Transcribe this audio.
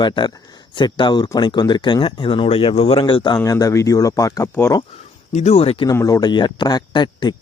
செட்டாக விற்பனைக்கு வந்திருக்காங்க. இதனுடைய விவரங்கள் தாங்க அந்த வீடியோவில் பார்க்க போகிறோம். இது வரைக்கும் நம்மளுடைய டிராக்டர் டெக்.